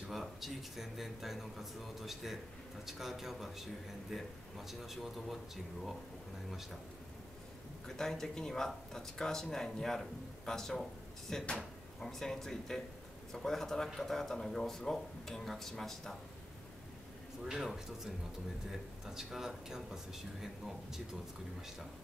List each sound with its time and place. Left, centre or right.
0.1 s speech: centre
7.8 s speech: centre
11.4 s drawer open or close: centre
12.1 s speech: centre
17.5 s speech: centre